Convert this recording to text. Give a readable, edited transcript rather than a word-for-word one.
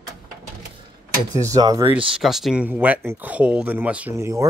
It is very disgusting, wet, and cold in Western New York.